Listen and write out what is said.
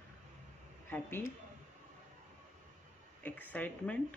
Happy, excitement.